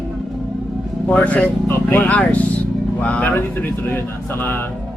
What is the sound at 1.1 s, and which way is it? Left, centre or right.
Speech, centre.